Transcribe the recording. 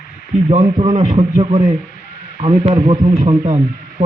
কি যন্ত্রণা সহ্য করে আমি তার প্রথম সন্তান।